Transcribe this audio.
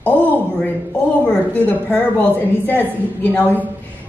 Over and over through the parables. And he says, you know,